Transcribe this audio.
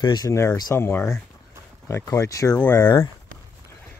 Fish in there somewhere. Not quite sure where.